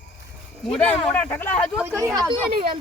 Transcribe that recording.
મોટા મોટા ઢગલા હજુ જ કરી આ જો. નહીં.